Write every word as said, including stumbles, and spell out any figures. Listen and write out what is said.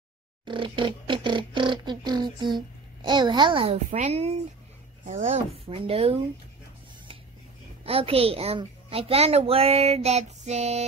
Oh, hello, friend. Hello, friendo. Okay, um, I found a word that says.